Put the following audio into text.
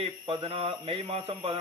May മാസം.